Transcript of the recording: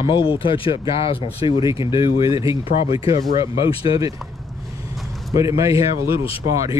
Mobile touch-up guy's gonna see what he can do with it. He can probably cover up most of it, but it may have a little spot here.